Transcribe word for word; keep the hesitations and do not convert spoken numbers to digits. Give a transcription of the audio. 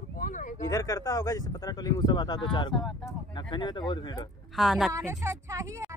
इधर करता होगा जैसे पतरा टोली में सब आता दो चार को, नखनी में तो बहुत भीड़ रहता है। हाँ, नखनी। अच्छा ही है।